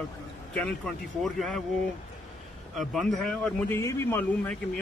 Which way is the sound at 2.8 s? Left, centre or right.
Centre.